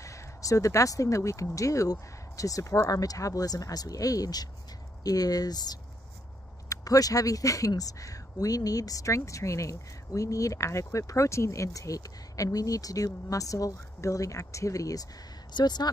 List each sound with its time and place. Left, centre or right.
0.0 s speech: left
6.7 s speech: left
15.5 s speech: left